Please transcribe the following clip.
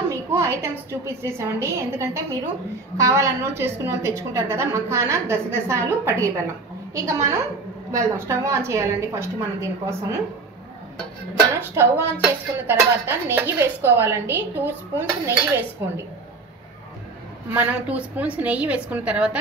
మీకు ఐటమ్స్ చూపించేసామండి, ఎందుకంటే మీరు కావాలన్న చేసుకున్న వాళ్ళు తెచ్చుకుంటారు కదా. మఖానా, గసగసాలు, పటిక బెల్లం. ఇంకా మనం వెళ్దాం. స్టవ్ ఆన్ చేయాలండి ఫస్ట్ మనం. దీనికోసం మనం స్టవ్ ఆన్ చేసుకున్న తర్వాత నెయ్యి వేసుకోవాలండి. 2 స్పూన్స్ నెయ్యి వేసుకోండి. మనం 2 స్పూన్స్ నెయ్యి వేసుకున్న తర్వాత